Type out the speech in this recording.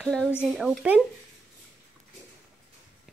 Close and open.